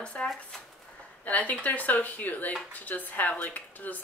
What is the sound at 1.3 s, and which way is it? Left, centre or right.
Speech, left.